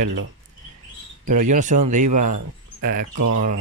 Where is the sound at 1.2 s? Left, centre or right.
Right.